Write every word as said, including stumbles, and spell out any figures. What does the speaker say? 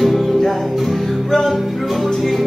ได้ รับรู้ที่